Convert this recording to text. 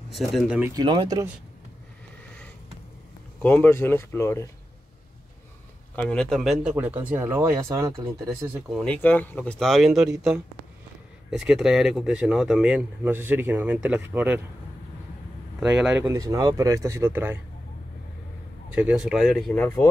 70,000 kilómetros. Con versión Explorer. Camioneta en venta, Culiacán, Sinaloa. Ya saben, al que le interese se comunica. Lo que estaba viendo ahorita es que trae aire acondicionado también. No sé si originalmente la Explorer trae el aire acondicionado, pero esta sí lo trae. Chequen su radio original Ford.